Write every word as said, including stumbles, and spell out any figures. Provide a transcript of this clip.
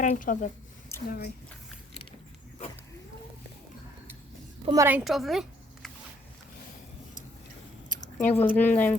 Pomarańczowy. Dawaj. Pomarańczowy. Jak wyglądają?